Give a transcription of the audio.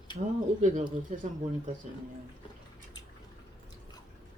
아, 웃기더라고. 세상 보니까 쌤이.